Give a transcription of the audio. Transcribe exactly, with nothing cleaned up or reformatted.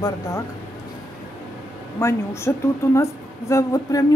Бардак. Манюша тут у нас за вот прям.